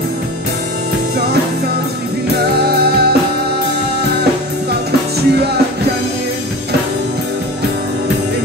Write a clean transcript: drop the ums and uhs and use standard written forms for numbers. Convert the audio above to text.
Dans un tribunal, bravo, tu as gagné.